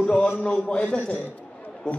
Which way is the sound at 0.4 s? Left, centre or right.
Left.